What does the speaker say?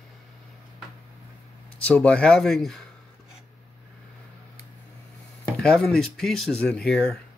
So by having these pieces in here,